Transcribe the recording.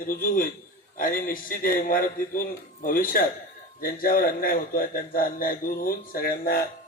रुजू होईल आणि निश्चित या इमारतीतून भविष्यात ज्यांच्यावर अन्याय होतोय त्यांचा अन्याय दूर होऊन सगळ्यांना.